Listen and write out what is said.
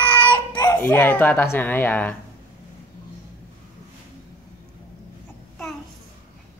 Iya, itu atasnya ayah. Atas.